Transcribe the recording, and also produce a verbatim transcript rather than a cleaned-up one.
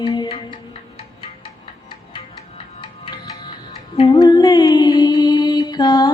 உன்னை.